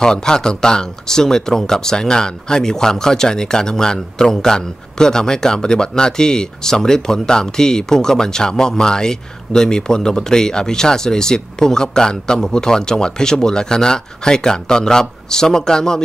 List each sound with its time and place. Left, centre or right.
0.0 s speech: centre